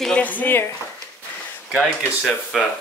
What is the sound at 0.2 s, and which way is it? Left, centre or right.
Speech, left.